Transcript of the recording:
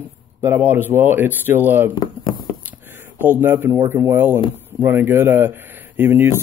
that I bought as well. It's still holding up and working well and running good. I even used